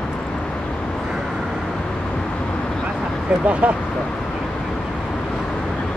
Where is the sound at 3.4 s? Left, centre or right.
Right.